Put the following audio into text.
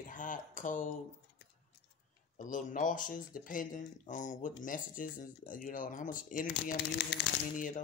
Hot, cold, a little nauseous, depending on what messages and, you know, and how much energy I'm using, how many of those.